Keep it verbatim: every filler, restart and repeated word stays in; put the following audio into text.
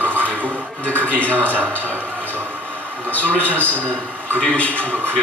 거 그리고, 근데 그게 이상하지 않더라고요. 그래서 뭔가 솔루션스는 그리고 싶은 거 그려.